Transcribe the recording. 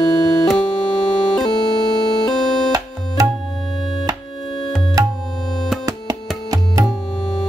(no speech)